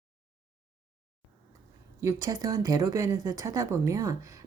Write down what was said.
6차선 대로변에서 쳐다보면